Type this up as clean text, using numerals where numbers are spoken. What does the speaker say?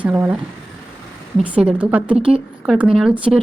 നല്ലപോലെ മിക്സ് ചെയ്തെടുത്തു. പത്തിരിക്ക് കുഴക്കുന്നതിനേക്കാൾ ഇച്ചിരി ഒരു